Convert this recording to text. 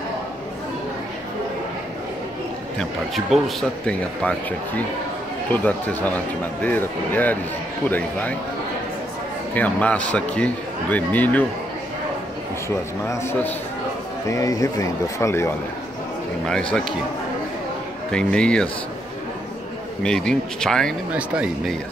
Tem a parte de bolsa, tem a parte aqui, todo artesanato de madeira, colheres, por aí vai. Tem a massa aqui do Emílio e suas massas. Tem aí revenda, eu falei, olha, tem mais aqui. Tem meias made in China, mas tá aí, meias.